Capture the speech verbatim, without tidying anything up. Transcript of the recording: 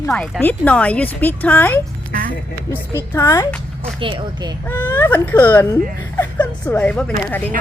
หน่อยจ้ะ นิดหน่อย You speak Thai? ฮะ You speak Thai? โอเค โอเค เออเพิ่นเขินคนสวยว่าเป็นหยังค่ะเด็ก.